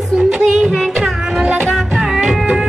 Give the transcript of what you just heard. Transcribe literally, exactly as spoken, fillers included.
सुनते हैं कान लगाकर।